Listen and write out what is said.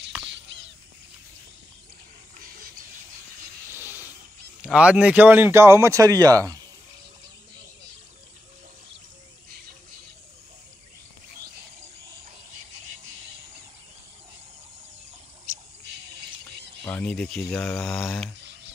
आज नहीं वाली का हो मछरिया। पानी देखिए जा रहा है।